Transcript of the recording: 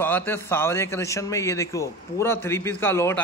स्वागत है सावरिया कलेक्शन में। ये देखो पूरा 3 पीस का लॉट।